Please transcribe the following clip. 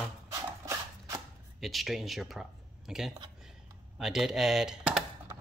It straightens your prop, okay? I did add